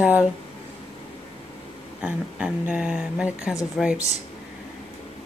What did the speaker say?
And many kinds of rapes.